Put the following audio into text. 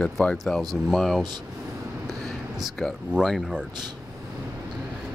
Got 5,000 miles. It's got Reinhardt's.